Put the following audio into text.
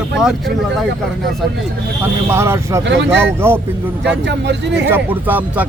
पारची लढाई करण्यासाठी आम्ही महाराष्ट्रातलं गाव गाव पिंजून काढू. याच्या पुढचा आमचा.